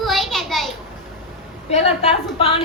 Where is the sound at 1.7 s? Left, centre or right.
Left.